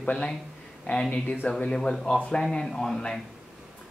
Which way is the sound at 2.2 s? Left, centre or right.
Centre.